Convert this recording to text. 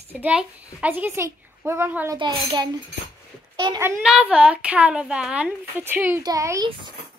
Today, as you can see, we're on holiday again in another caravan for 2 days.